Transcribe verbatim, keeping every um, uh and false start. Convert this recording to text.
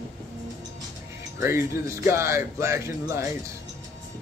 Crazy to the sky, flashing lights.